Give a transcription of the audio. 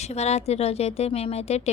శివరాత్రి రోజు అయితే మేమైతే.